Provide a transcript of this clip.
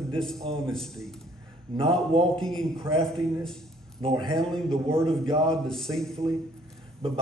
Dishonesty, not walking in craftiness, nor handling the word of God deceitfully, but by